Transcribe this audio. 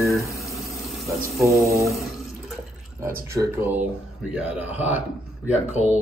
That's full. That's a trickle. We got hot, we got cold.